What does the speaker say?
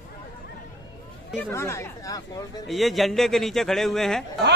ये झंडे के नीचे खड़े हुए हैं।